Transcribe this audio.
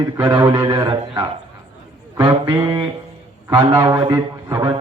घडवलेले रत्न कमी कालावधीत सबंध.